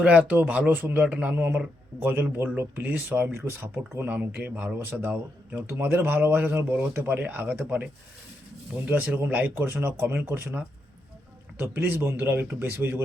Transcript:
এত ভালো সুন্দর একটা নানু আমার গজল বললো, প্লিজ সবাই মিলে একটু সাপোর্ট করো নানুকে, ভালোবাসা দাও, যেন তোমাদের ভালোবাসা যেন বড় হতে পারে, আগাতে পারে। বন্ধুরা সেরকম লাইক করছো না, কমেন্ট করছো না, তো প্লিজ বন্ধুরা একটু বেশি বেশি করে।